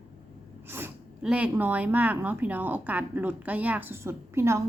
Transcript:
เลขน้อยมากเนาะพี่น้องโอกาสหลุดก็ยากสุดๆ พี่น้อง